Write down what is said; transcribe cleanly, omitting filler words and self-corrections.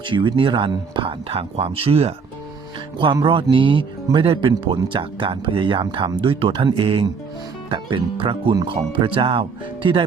ชีวิตนิรันดร์ผ่านทางความเชื่อ ความรอดนี้ไม่ได้เป็นผลจากการพยายามทำด้วยตัวท่านเอง แต่เป็นพระคุณของพระเจ้าที่ได้